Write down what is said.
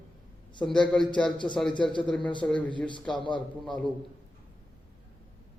संध्याकाळी 4च्या 4:30च्या दरम्यान सगळे व्हिजिट्स कामं आटपून आलो.